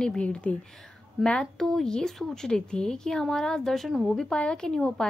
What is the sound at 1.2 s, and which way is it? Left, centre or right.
Speech, centre.